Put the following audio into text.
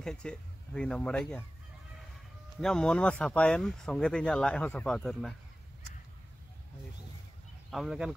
ᱠᱷᱟᱡ ᱪᱮᱫ ᱦᱩᱭᱱᱟ ᱵᱟᱲᱟᱭ ᱜᱮᱭᱟ? ᱤᱧᱟᱹᱜ ᱢᱚᱱ ᱢᱟ ᱥᱟᱯᱷᱟᱭᱮᱱ, ᱥᱚᱸᱜᱮ ᱛᱮ ᱤᱧᱟᱹᱜ ᱞᱟᱡ ᱦᱚᱸ ᱥᱟᱯᱷᱟ ᱩᱛᱟᱹᱨ ᱮᱱᱟ᱾ ᱟᱢ ᱞᱮᱠᱟᱱ।